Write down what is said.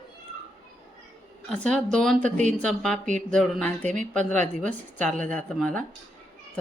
असं 2 ते 3 चंपा पीठ दळून आणते मी, 15 दिवस चाललं जातं मला.